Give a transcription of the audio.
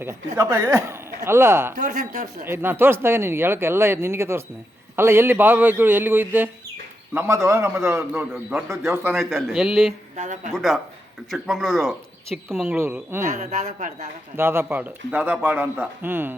ಇದ್ದಪ್ಪ. ಅಲ್ಲ. ತೋರ್ಸನ್ ತೋರ್ಸು. ಇದು ನಾನು ತೋರಿಸ್ದಾಗ ನಿನಗೆ ಹೇಳಕ್ಕೆ ಎಲ್ಲ ನಿನಗೆ ತೋರಿಸ್ತೀನಿ. ಅಲ್ಲ, ಎಲ್ಲಿ ಬಾಬಾ ಎಲ್ಲಿಗೆ ಹೋಗಿದ್ದೆ? ನಮ್ಮದು ಒಂದು ದೊಡ್ಡ ದೇವಸ್ಥಾನ ಐತೆ ಅಲ್ಲಿ. ಎಲ್ಲಿ? ಗುಡ್ಡ, ಚಿಕ್ಕಮಗಳೂರು. ಚಿಕ್ಕಮಗಳೂರು. ದಾದಾಪಾಡ್, ದಾದಾಪಾಡ್. ದಾದಾಪಾಡು. ದಾದಾಪಾಡ ಅಂತ. ಹ್ಞೂ.